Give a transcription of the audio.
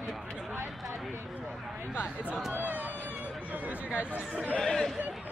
But it's okay. Who's your guys' next game?